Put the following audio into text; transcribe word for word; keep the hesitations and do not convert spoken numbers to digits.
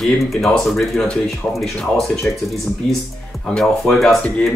Gegeben. Genauso Review natürlich hoffentlich schon ausgecheckt zu diesem Beast. Haben wir auch Vollgas gegeben.